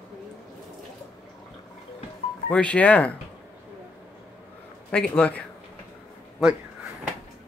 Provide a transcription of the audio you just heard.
Where's she at? Megan, look. Look.